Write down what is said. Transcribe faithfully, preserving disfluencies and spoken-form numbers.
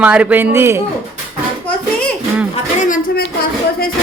మారిపోయింది. పాలు పోసి అక్కడే మంచం మీద పాలు పోసేసి.